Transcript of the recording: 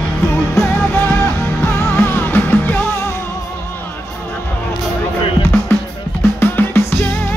Forever I'm yours.